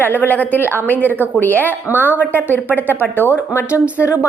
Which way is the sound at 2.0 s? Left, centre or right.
Right.